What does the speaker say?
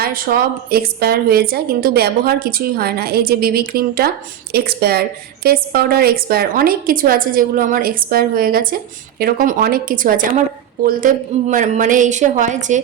সব এক্সপায়ার হয়ে যায়, কিন্তু ব্যবহার কিছুই হয় না। এই যে বিবি ক্রিমটা expire, face powder expire, অনেক কিছু আছে যেগুলো আমার এক্সপায়ার হয়ে গেছে, এরকম অনেক কিছু আছে। আমার বলতে মানে এসে হয় যে।